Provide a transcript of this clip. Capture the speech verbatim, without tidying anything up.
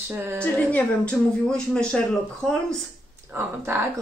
Czyli nie wiem, czy mówiłyśmy Sherlock Holmes. O, tak.